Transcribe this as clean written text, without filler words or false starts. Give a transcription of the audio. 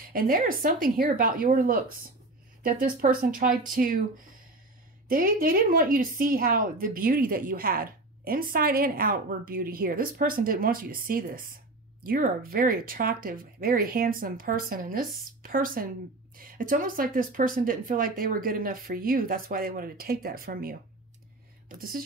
And there is something here about your looks that this person tried to, they didn't want you to see how the beauty that you had. Inside and outward beauty here. This person didn't want you to see this. You're a very attractive, very handsome person. And this person, it's almost like this person didn't feel like they were good enough for you. That's why they wanted to take that from you. But this is